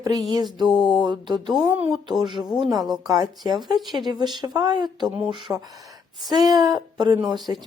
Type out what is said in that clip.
Приїзду додому, то живу на локації. А ввечері вишиваю, тому що це приносить.